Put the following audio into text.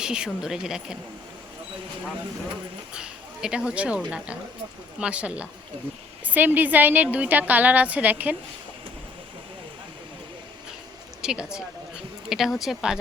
সুন্দর। এই যে দেখেন, এটা হচ্ছে ওড়নাটা, মাশাআল্লাহ। সেম ডিজাইনের দুইটা কালার আছে দেখেন, ঠিক আছে। এটা হচ্ছে।